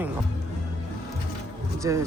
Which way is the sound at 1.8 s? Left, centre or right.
Centre.